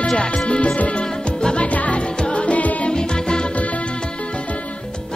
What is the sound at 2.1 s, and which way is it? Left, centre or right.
Music, left.